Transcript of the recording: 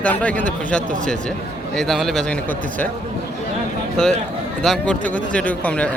দামটাই কিন্তু 75 চেয়েছে, এই দাম হলে বেচাকিনি করতে চায়। তবে দাম করতে করতে যেটুকু কম।